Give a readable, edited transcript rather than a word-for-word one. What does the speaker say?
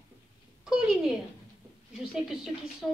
Colinéaire. Je sais que ceux qui sont